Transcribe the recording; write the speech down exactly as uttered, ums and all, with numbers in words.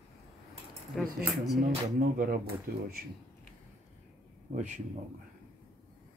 Здесь еще много-много работы, очень. Очень много.